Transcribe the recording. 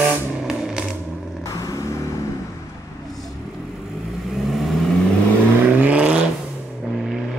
(no speech)